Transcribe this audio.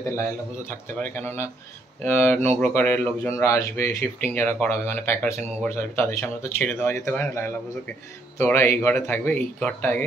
লায়লা বোসও থাকতে পারে, কেননা নো ব্রোকারের লোকজনরা আসবে, শিফটিং যারা করাবে মানে packers and movers আসবে, তাদের সামনে তো ছেড়ে দেওয়া যেতে পারে না লায়লা বোসকে। তো ওরা এই ঘরে থাকবে। এই ঘরটা আগে।